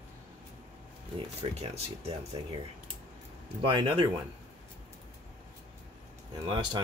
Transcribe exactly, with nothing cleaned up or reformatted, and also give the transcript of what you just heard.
You freak can't see a damn thing here. You buy another one. And last time.